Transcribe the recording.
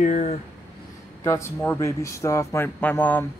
Here, got some more baby stuff. My mom